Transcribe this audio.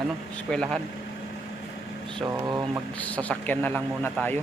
Eskwelahan. So magsasakyan na lang muna tayo.